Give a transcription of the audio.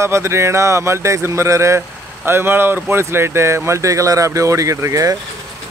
பார்த்துட்டிங்கன்னா multi mirror, அது மேலே ஒரு police light, multi colour அப்படியே ஓடிக்கிட்டு இருக்கு.